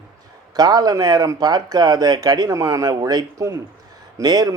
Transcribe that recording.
கால நேரம் பார்க்காத கடினமான உழைப்பும்.